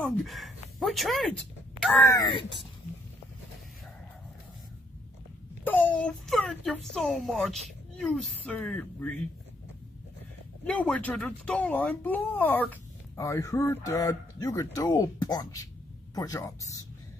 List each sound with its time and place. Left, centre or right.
0.0 s speech: centre
2.1 s speech: left
5.6 s speech: centre
10.6 s speech: centre